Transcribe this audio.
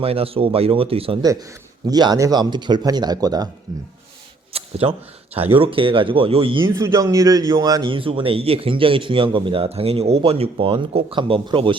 5 막 이런 것들이 있었는데 이 안에서 아무튼 결판이 날 거다. 그죠? 자, 요렇게 해가지고 요 인수정리를 이용한 인수분해 이게 굉장히 중요한 겁니다. 당연히 5번, 6번 꼭 한번 풀어보시기.